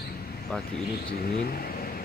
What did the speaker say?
Pagi ini dingin.